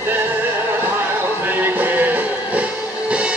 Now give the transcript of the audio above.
There I'll make it.